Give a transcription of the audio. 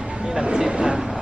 นี่น้ำจิ้มนะ